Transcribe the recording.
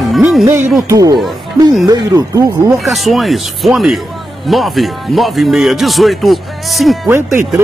Mineiro Tour. Mineiro Tour Locações. Fone 99618 53.